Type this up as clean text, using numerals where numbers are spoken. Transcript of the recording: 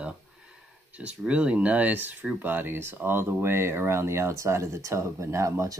Just really nice fruit bodies all the way around the outside of the tub, but not much